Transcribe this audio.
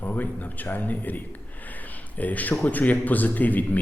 Новий навчальний рік. Що хочу як позитив відмітити.